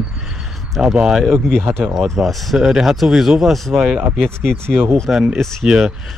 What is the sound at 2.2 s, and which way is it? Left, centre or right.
Speech, right.